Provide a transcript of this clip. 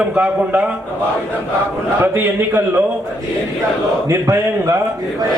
కాకుండా ప్రతి ఎన్నికల్లో నిర్భయంగా.